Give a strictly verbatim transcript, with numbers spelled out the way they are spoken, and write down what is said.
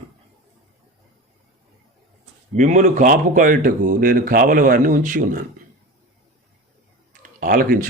మిమ్మును కాపు కాయుటకు నేను కావలి వారిని ఉంచి ఉన్నాను. ఆలకించు.